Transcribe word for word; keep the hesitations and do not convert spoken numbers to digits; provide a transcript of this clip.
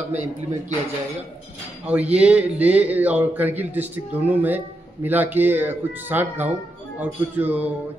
में इम्प्लीमेंट किया जाएगा। और ये लेह और करगिल डिस्ट्रिक्ट दोनों में मिला के कुछ साठ गांव और कुछ।